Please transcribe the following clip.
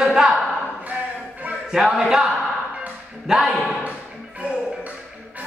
Tap. Siamo a metà. Dai.